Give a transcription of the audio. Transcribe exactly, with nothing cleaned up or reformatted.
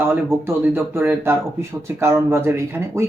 তাহলে ভোক্তা অধিদপ্তরের তার অফিস হচ্ছে কারণ বাজার, এখানে ওই।